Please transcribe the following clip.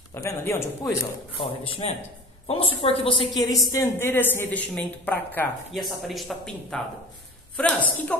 Tá vendo ali onde eu pus, ó, o revestimento? Vamos supor que você queira estender esse revestimento para cá e essa parede está pintada. Franz, o que que eu